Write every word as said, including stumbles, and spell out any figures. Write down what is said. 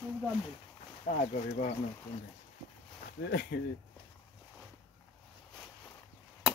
Ni ubwa mbere. Ntabwo bibaho, ni ukumbeshya.